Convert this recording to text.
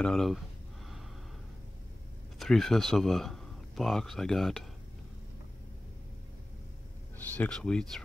Out of 3/5 of a box, I got 6 wheats.